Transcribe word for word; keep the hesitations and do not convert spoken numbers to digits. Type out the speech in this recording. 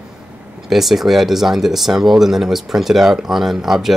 Basically, I designed it assembled, and then it was printed out on an object.